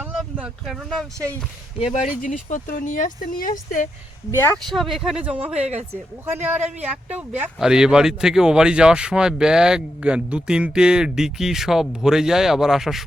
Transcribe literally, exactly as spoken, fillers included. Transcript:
পারলাম না, কেননা সেই এ বাড়ির জিনিসপত্র নিয়ে আসতে নিয়ে আসতে ব্যাগ সব এখানে জমা হয়ে গেছে, ওখানে আর আমি একটাও ব্যাগ। আর এ বাড়ির থেকে ও বাড়ি যাওয়ার সময় ব্যাগ দু তিনটে ডিকি সব ভরে যায়, আবার আসার সময়।